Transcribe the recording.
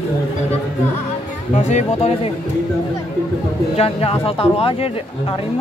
Masih fotonya sih. Jangan asal taruh aja, Arima.